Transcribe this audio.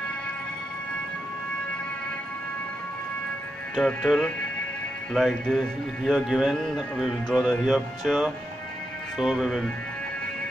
Turtle like this here given. We will draw the here picture. So we will.